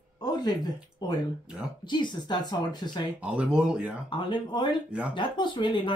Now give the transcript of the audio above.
Olive oil. Yeah. Jesus, that's hard to say. Olive oil, yeah. Olive oil. Yeah. That was really nice.